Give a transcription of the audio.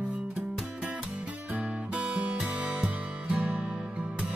(no speech)